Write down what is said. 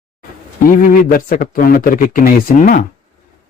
EVV దర్శకత్వంలో తెరకెక్కిన ఈ సినిమా.